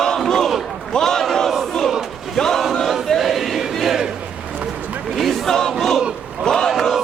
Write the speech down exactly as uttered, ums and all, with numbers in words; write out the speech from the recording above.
İstanbul Barosu yalnız değildir. İstanbul.